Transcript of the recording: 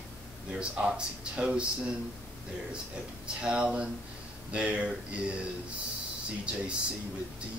There's oxytocin, there's epitalin, there is CJC with D.